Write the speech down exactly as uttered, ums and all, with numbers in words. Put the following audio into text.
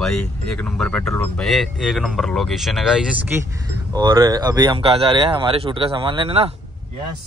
भाई एक number petrol pump है, एक नंबर लोकेशन है गाइस इसकी। और अभी हम कहाँ जा रहे हैं? हमारे शूट का सामान लेने ना। यस।